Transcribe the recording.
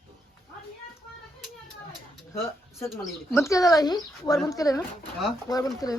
ह सक मला एवढी. बंद केलं दादा, ही वर बंद केलंय ना? हा. वर बंद केलंय.